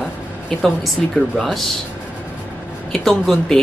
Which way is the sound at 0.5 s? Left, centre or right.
Centre.